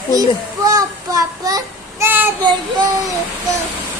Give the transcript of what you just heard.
ഇപ്പൊ.